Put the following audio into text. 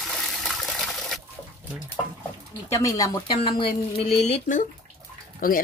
Cho mình là 150 ml nước. Có nghĩa.